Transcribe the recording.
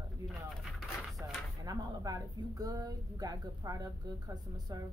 You know. So, and I'm all about if you good, you got good product, good customer service.